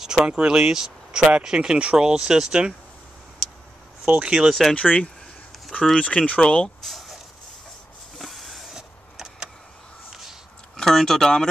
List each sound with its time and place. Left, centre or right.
0.0 s a sound: centre
0.3 s speech: centre
4.1 s speech: centre
4.5 s speech: centre
4.7 s speech: left
6.8 s a sound: centre
8.2 s a sound: centre
8.7 s vehicle: centre
10.8 s speech: centre